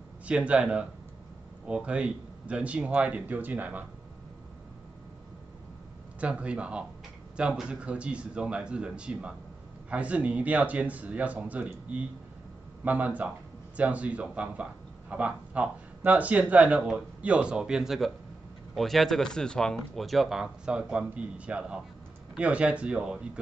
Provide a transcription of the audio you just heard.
现在呢，我可以人性化一点丢进来吗？这样可以吗？哈，这样不是科技始终来自人性吗？还是你一定要坚持要从这里一慢慢找，这样是一种方法，好吧？好，那现在呢，我右手边这个，我现在这个视窗，我就要把它稍微关闭一下了哈，因为我现在只有一个。